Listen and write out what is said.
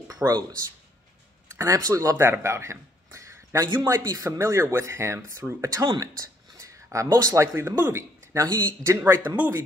Prose. And I absolutely love that about him. Now, you might be familiar with him through Atonement, most likely the movie. Now, he didn't write the movie,